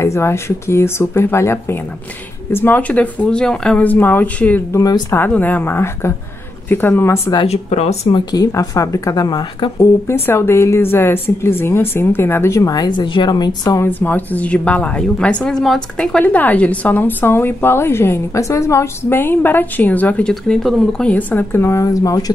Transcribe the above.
Mas eu acho que super vale a pena. Esmalte Defusion é um esmalte do meu estado, né? A marca fica numa cidade próxima aqui, a fábrica da marca. O pincel deles é simplesinho, assim, não tem nada demais. Geralmente são esmaltes de balaio, mas são esmaltes que têm qualidade, eles só não são hipoalergênicos. Mas são esmaltes bem baratinhos, eu acredito que nem todo mundo conheça, né? Porque não é um esmalte